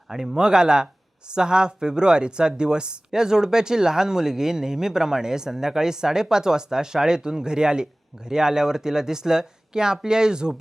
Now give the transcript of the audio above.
आणि मग आला 6 फेब्रुवारीचा दिवस. या जोडप्याची लहान मुलगी नेहमीप्रमाणे संध्याकाळी 5:30 वाजता शाळेतून घरी आली. घरी आल्यावर तिला दिसलं की आपली आई झोप.